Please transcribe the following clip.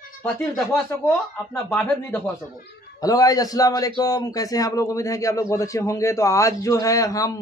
पतिर देखवा सको, अपना बापेर नहीं देखवा सको। हेलो गाइस, अस्सलाम वालेकुम। कैसे हैं आप लोग? उम्मीद है कि आप लोग बहुत अच्छे होंगे। तो आज जो है हम